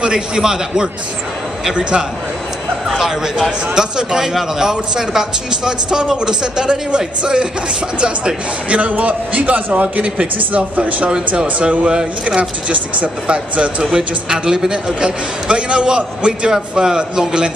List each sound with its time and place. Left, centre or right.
0.0 s a man's voice: centre
2.9 s speech: centre
3.7 s a man's voice: centre; by 11.1 s right
11.1 s a man's voice: right
12.4 s a man's voice: right; by 17.5 s centre